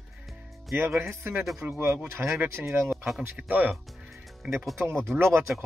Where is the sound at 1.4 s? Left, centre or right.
Centre.